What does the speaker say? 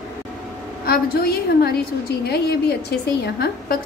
अब जो ये हमारी सूजी है ये भी अच्छे से यहाँ पक